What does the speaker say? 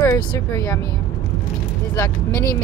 Super, super yummy. There's like mini.